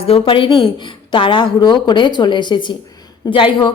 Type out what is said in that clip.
পারিনি, তাড়াহুড়ো করে চলে এসেছি। যাই হোক।